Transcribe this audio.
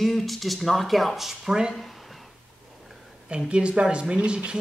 You to just knock out, sprint, and get about as many as you can.